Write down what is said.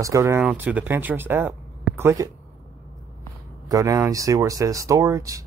Let's go down to the Pinterest app, click it. Go down, you see where it says storage.